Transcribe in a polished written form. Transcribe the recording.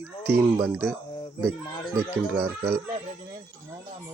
தீன் வந்து வைக்கின்றார்கள்.